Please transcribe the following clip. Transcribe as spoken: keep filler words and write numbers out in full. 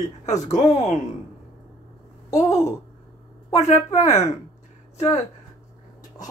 Has gone. Oh, what happened? The